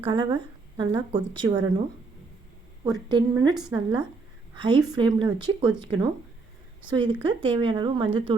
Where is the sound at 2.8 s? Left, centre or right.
Centre.